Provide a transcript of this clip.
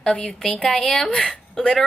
of you think I am. Literally.